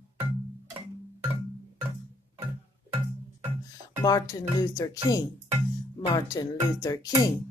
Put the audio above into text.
Martin Luther King, Martin Luther King.